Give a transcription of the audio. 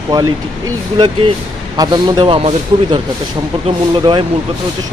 Quality, এইগুলোকে প্রাধান্য দেওয়া আমাদের খুবই দরকার। তো সম্পর্কের মূল্য দেওয়াই মূল কথা হচ্ছে।